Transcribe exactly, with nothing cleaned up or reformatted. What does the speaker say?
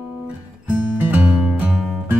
(no speech)